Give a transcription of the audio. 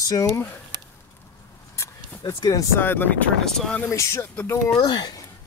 Assume. Let's get inside. Let me turn this on. Let me shut the door.